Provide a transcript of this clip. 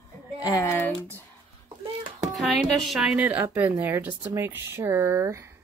And kind of shine it up in there just to make sure.